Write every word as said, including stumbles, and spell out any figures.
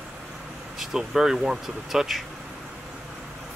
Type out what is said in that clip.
It's still very warm to the touch.